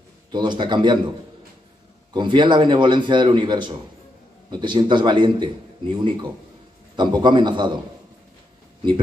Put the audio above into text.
Todo está cambiando. Confía en la benevolencia del universo. No te sientas valiente, ni único, tampoco amenazado, ni.